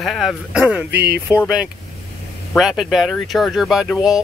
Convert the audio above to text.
Have the 4-bank rapid battery charger by DeWalt.